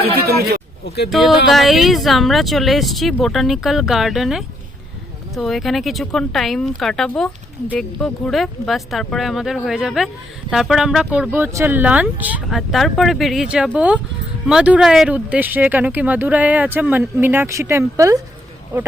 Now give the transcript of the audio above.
তো গাইজ, আমরা চলে এসেছি বোটানিক্যাল গার্ডেনে। তো এখানে কিছুক্ষণ টাইম কাটাবো, দেখবো ঘুরে, বাস তারপরে আমাদের হয়ে যাবে। তারপর আমরা করব হচ্ছে লাঞ্চ, আর তারপরে বেরিয়ে যাব মাদুরাইয়ের উদ্দেশ্যে, কেন কি মাদুরাইয়ে আছে মীনাক্ষী টেম্পল, ওটা।